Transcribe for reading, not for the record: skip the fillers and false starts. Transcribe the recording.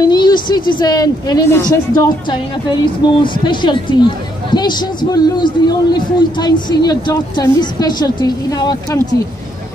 An EU citizen and NHS doctor in a very small specialty. Patients will lose the only full-time senior doctor in this specialty in our country.